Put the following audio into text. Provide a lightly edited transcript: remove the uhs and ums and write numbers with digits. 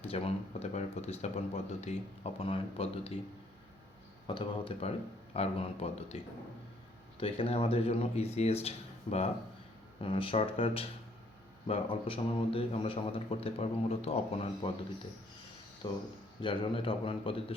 যেমন হতে পারে প্রতিস্থাপন পদ্ধতি, অপনয়ন পদ্ধতি, অথবা হতে পারে আড়গুণন পদ্ধতি। তো এখানে আমাদের জন্য ইজিয়েস্ট বা শর্টকাট বা অল্প সময়ের মধ্যে আমরা সমাধান করতে পারবো মূলত অপনয়ন পদ্ধতিতে। তো যার জন্য এটা অপনয়ন পদ্ধতিতে।